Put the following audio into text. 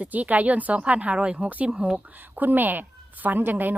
ศจิกายน 2566 คุณแม่ฝันจังได